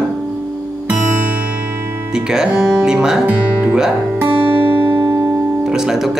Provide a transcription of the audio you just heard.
3, 5, 2. Terus setelah itu ke